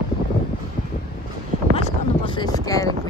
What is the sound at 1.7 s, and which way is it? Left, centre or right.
Speech, centre.